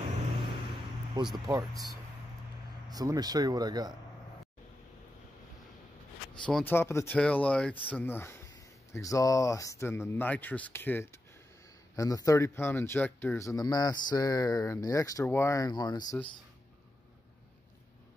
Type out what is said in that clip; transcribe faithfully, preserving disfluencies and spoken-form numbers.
Was the parts. So let me show you what I got. So on top of the taillights and the exhaust and the nitrous kit and the thirty pound injectors and the mass air and the extra wiring harnesses,